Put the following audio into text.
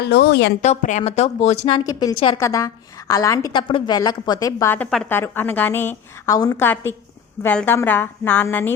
వాళ్ళు ఎంతో ప్రేమతో భోజనానికి పిలిచారు కదా, అలాంటి తప్పుడు వెళ్ళకపోతే బాధపడతారు అనగానే, అవును కార్తీక్ వెళ్దాంరా, నాన్నని.